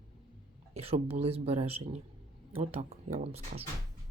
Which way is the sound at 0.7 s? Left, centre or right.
Right.